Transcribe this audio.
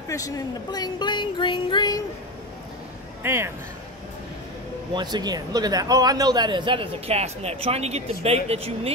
Fishing in the bling bling green green. And once again, look at that. Oh, I know that is. That is a cast net. Trying to get the bait that you need.